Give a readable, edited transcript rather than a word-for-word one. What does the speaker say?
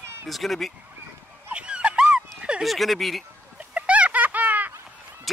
Is going to be.